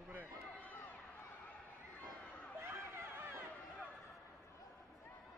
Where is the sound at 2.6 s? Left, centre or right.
Right.